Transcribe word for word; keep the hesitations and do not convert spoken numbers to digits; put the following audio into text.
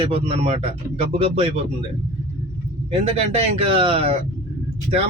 అయిపోతుంది అనమాట, గబ్బు గబ్బు అయిపోతుంది. ఎందుకంటే ఇంకా తేమ.